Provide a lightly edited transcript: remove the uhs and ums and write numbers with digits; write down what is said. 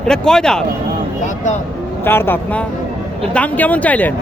এটা কয় দাঁত? চার দাঁত না? এর দাম কেমন চাইলেন?